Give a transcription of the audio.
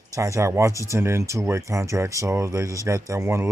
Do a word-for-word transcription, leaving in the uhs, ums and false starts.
Ty Ty Washington in two-way contract, so they just got that one.